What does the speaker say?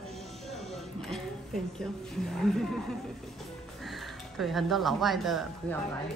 Thank you. 对，很多老外的朋友来。